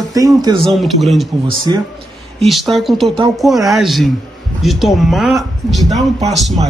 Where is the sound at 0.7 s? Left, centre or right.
Centre.